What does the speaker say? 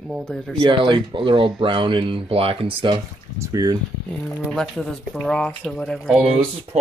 Molded or something. Yeah, like they're all brown and black and stuff. It's weird. Yeah, we're left with this broth or whatever. Although this is